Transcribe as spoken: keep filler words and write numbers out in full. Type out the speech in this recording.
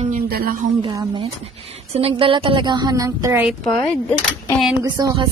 Yung dala kong gamit. So, nagdala talaga ako ng tripod. And gusto ko kasi